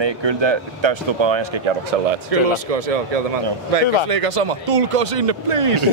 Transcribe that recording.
Niin kyllä te täystupa on ensi kierroksella. Kyllä uskon, joo, kieltämättä. Veikkausliiga sama. Tulkaa sinne, please!